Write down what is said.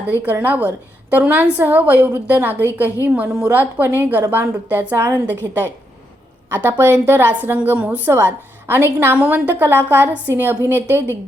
सादरीकरणावर तरुणांसह वयोवृद्ध नागरिकही मनमुरादपणे गरबा नृत्याचा आनंद घेत आहेत. आतापर्यंत रासरंग महोत्सवात अनेक नामवंत कलाकार, सिने अभिनेते,